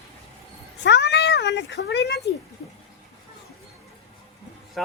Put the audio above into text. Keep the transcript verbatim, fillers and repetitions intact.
સાવન આવ્યો, મને ખબર નથી.